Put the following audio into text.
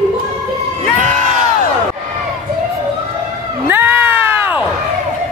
Now! Now!